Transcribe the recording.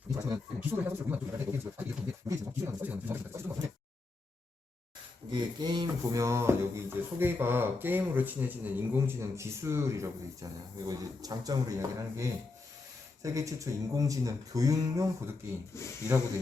이게 게임 보면 여기 이제 소개가 게임으로 친해지는 인공지능 기술이라고 돼 있잖아요. 그리고 이제 장점으로 이야기를 하는 게 세계 최초 인공지능 교육용 보드게임이라고 돼.